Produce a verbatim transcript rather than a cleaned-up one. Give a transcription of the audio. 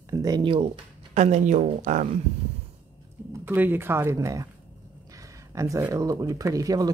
And then you'll and then you'll um, glue your card in there. And so it'll look really pretty. If you have a look.